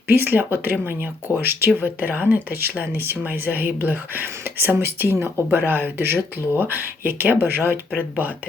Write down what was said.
Після отримання коштів ветерани та члени сімей загиблих самостійно обирають житло, яке бажають придбати.